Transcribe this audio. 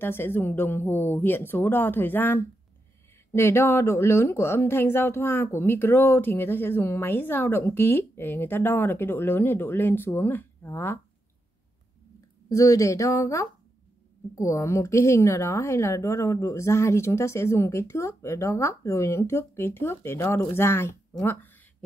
Ta sẽ dùng đồng hồ hiện số đo thời gian. Để đo độ lớn của âm thanh giao thoa của micro thì người ta sẽ dùng máy dao động ký để người ta đo được cái độ lớn này, độ lên xuống này. Đó. Rồi để đo góc của một cái hình nào đó hay là đo độ dài thì chúng ta sẽ dùng cái thước để đo góc, rồi những cái thước để đo độ dài, đúng không ạ?